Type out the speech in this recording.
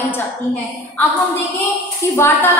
जाती हैं। अब हम देखें कि वार्तालाप।